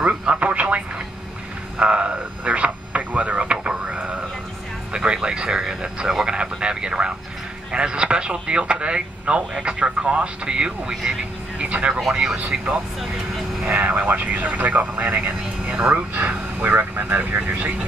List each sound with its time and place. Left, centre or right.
0.0 s speech: right
1.8 s radio: right
4.9 s speech: centre
12.0 s speech: centre
12.4 s speech: right